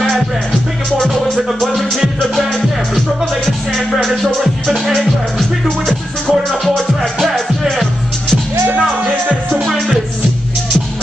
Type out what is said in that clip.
Mad rap, making more noise than a bunch of kids in a bad camp. From a late to San Fran, and show even hand clap. We doing this is recording a 4-track past jam. And I'm in this to win this.